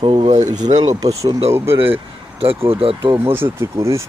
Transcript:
zrelo, pa se onda ubere, tako da to možete koristiti.